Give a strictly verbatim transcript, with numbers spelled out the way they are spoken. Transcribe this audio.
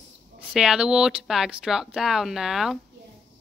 See how the water bags drop down now?